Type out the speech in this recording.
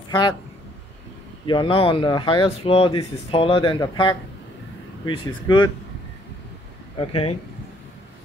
Park. You're now on the highest floor. This is taller than the park, which is good. Okay.